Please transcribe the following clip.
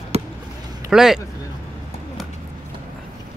플레이.